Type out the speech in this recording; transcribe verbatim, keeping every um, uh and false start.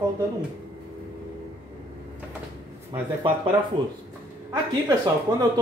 Faltando um. Mas é quatro parafusos. Aqui, pessoal, quando eu tô